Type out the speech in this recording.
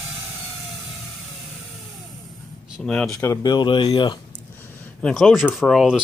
So now I just got to build an enclosure for all this